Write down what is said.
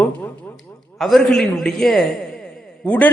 அவர்களினுடைய உடல்.